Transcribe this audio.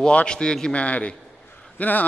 Watch the inhumanity. You know,